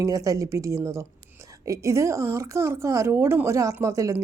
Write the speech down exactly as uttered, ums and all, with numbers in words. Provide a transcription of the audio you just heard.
ഇങ്ങനെ തല്ലിപ്പിരിയുന്നതോ? ഇത് ആർക്കും ആർക്കും ആരോടും ഒരു ആത്മാർത്ഥതയില്ല.